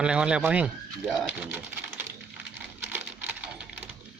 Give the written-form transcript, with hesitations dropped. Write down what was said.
แล้ว ฮ้อนแล้ว บ่าวเฮง เดี๋ยว เดี๋ยว